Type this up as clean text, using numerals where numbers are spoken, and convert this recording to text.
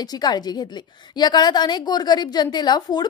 काळजी घेतली. या काळात अनेक गोरगरीब जनतेला फूड.